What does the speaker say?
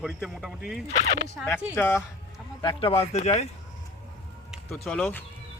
ঘড়িতে মোটামুটি একটা বাজতে যায়। তো চলো।